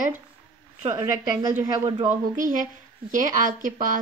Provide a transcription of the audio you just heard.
Rectangle जो है वो ड्रॉ हो गई है। ये आपके पास।